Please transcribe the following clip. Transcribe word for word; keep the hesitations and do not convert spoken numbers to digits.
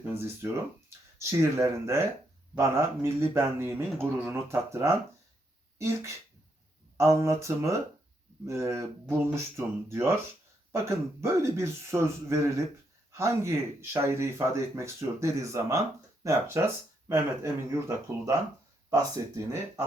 Etmenizi istiyorum. Şiirlerinde bana milli benliğimin gururunu tattıran ilk anlatımı e, bulmuştum diyor. Bakın, böyle bir söz verilip hangi şairi ifade etmek istiyor dediği zaman ne yapacağız? Mehmet Emin Yurdakul'dan bahsettiğini.